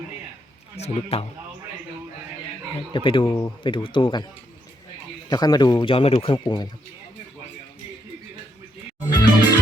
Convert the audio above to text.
ซื้อลูกเต๋า เดี๋ยวไปดูตู้กัน เดี๋ยวค่อยมาดูย้อนมาดูเครื่องปรุงกันครับ